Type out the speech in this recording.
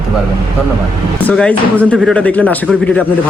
পারবেন। ধন্যবাদ। So guys, এই পর্যন্ত ভিডিওটা দেখলেন, আশা করি ভিডিওটা আপনাদের।